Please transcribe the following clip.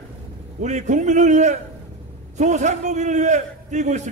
우리 국민을 위해, 소상공인을 위해 뛰고 있습니다.